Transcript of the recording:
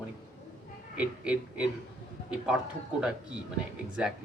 মানে এর এই পার্থক্যটা কি, মানে এক্স্যাক্টলি?